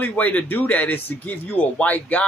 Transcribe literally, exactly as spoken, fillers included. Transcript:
Only way to do that is to give you a white guy.